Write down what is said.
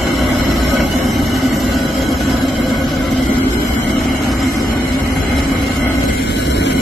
(no speech)